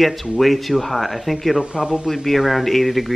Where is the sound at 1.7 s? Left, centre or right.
Right.